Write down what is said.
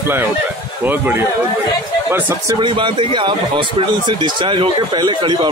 होता है। बहुत बढ़िया, बहुत बढ़िया। पर सबसे बड़ी बात है कि आप हॉस्पिटल से डिस्चार्ज होकर पहले कड़ी।